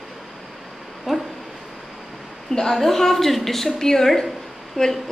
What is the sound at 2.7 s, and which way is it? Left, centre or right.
A woman's voice, centre.